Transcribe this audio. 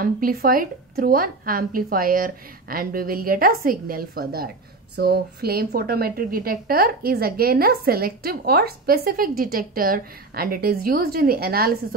Amplified through an amplifier, and we will get a signal for that. So flame photometric detector is again a selective or specific detector, and it is used in the analysis.